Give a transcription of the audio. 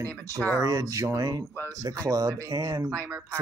Gloria joined the club and